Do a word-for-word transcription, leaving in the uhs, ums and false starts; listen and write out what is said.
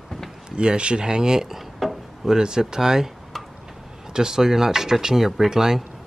Yeah, I should hang it with a zip tie just so you're not stretching your brake line.